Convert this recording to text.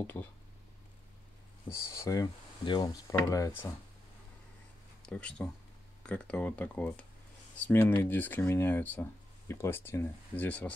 Тут со своим делом справляется. Так что как-то вот так вот. Сменные диски меняются и пластины. Здесь.